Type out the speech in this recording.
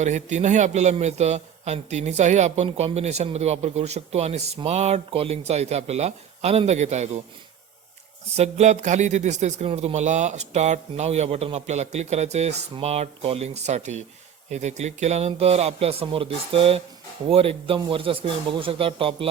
हे तीनही आपल्याला मिळतं आणि तिन्हीचाही आपण कॉम्बिनेशनमध्ये वापर करू शकतो आणि स्मार्ट कॉलिंगचा इथे आपल्याला आनंद घेता येतो. सगळ्यात खाली इथे दिसते स्क्रीनवर तुम्हाला स्टार्ट नाव या बटन आपल्याला क्लिक करायचं आहे स्मार्ट कॉलिंगसाठी. इथे क्लिक केल्यानंतर आपल्या समोर दिसतंय वर, एकदम वरच्या स्क्रीन बघू शकता टॉपला.